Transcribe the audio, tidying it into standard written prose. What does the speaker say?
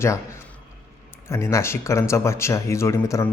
आणि नाशिककरांचा बादशाह ही जोडी मित्रांनो.